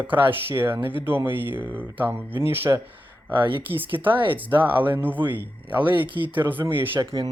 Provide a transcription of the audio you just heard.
Краще невідомий, там, вірніше, якийсь китаєць, да, але новий, але який ти розумієш, як він.